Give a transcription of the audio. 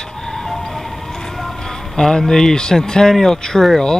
On the Centennial Trail.